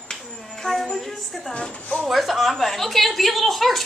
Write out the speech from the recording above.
Kaya, where'd you just get that? Oh, where's the on button? Okay, it'll be a little harsh.